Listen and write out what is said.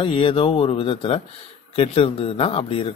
ஏதோ ஒரு விதத்தில் கெட்டு இருந்ததுன்னா அப்படி இருக்கும்.